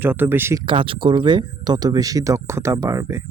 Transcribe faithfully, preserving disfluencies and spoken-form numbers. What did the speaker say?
যত বেশি কাজ করবে তত বেশি দক্ষতা বাড়বে।